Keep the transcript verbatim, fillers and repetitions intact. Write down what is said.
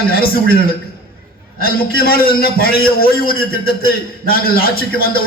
அரசு ஊழியர்களுக்கு. அது முக்கியமானது என்ன? பழைய ஓய்வூதிய திட்டத்தை நாங்கள் ஆட்சிக்கு வந்த.